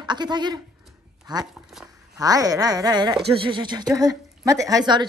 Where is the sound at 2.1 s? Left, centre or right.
Centre.